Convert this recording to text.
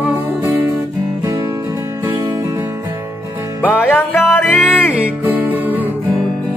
Bayangkariku.